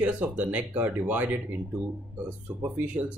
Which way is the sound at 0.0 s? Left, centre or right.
Right.